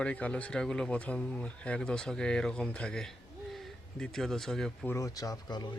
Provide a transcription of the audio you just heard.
এই কালো শিরাগুলো প্রথম এক দশকে এরকম থাকে, দ্বিতীয় দশকে পুরো চাপ কালো হয়ে।